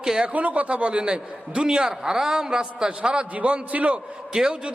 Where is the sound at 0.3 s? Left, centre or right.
Right.